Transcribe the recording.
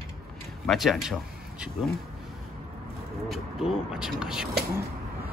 맞지 않죠? 지금 이쪽도 마찬가지고.